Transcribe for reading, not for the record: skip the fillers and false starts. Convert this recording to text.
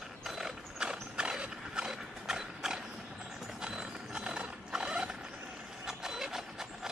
(no speech)